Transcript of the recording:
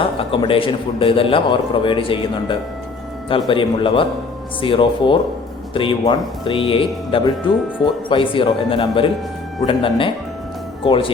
Accommodation, food ഇതെല്ലാം അവർ provide ചെയ്യുന്നുണ്ട്. താല്പര്യമുള്ളവർ 04313822450 എന്ന നമ്പറിൽ ഉടൻ തന്നെ കോൾ.